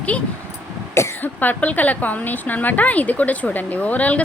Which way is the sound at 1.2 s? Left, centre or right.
Left.